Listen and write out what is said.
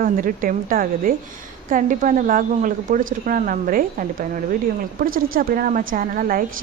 வந்துட்டு டெம்ட் ஆகுது. கண்டிப்பாக இந்த vlog உங்களுக்கு பிடிச்சிருக்குன்னு நான் நம்புகிறேன். கண்டிப்பாக என்னோடய வீடியோ உங்களுக்கு பிடிச்சிருச்சு அப்படின்னா நம்ம சேனலை லைக்,